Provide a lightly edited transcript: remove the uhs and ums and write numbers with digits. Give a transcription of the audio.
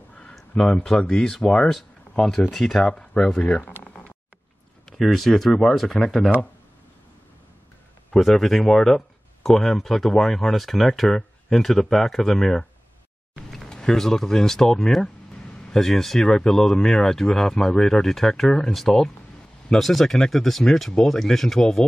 Now I plug these wires onto the T-tap right over here. Here you see the three wires are connected now. With everything wired up, go ahead and plug the wiring harness connector into the back of the mirror. Here's a look at the installed mirror. As you can see right below the mirror, I do have my radar detector installed. Now since I connected this mirror to both ignition 12 volt